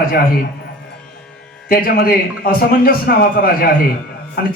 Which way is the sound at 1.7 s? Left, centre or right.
Left.